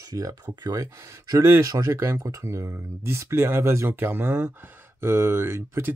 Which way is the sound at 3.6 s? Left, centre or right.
Right.